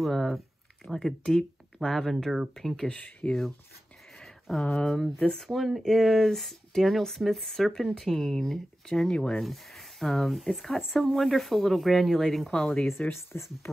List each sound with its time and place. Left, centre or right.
0.0 s speech: centre
0.8 s speech: left
1.2 s speech: centre
3.2 s speech: left
4.2 s a sound: centre
4.8 s speech: centre
9.4 s speech: centre
13.1 s speech: left